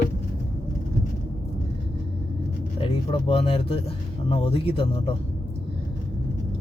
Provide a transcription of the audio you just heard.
സൈഡിൽ കൂടെ പോകാൻ നേരത്ത് അണ്ണ ഒതുക്കി തന്നു കേട്ടോ.